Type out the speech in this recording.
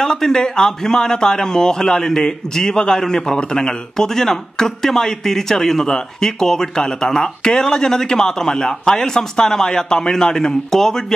മലയാളത്തിന്റെ അഭിമാന താരം മോഹൻലാലിന്റെ ജീവകാരുണ്യ പ്രവർത്തനങ്ങൾ പൊതുജനം കൃത്യമായി തിരിച്ചറിയുന്നത് ഈ കോവിഡ് കാലത്താണ്. കേരള ജനതയ്ക്ക് മാത്രമല്ല, അയൽ സംസ്ഥാനമായ തമിഴ്നാടിനും കോവിഡ്.